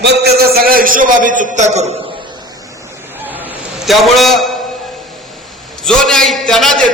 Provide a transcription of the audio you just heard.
मग त्याचा सगळा हिशोब आम्ही चुकता करू. त्यामुळं जो न्याय त्यांना देतो.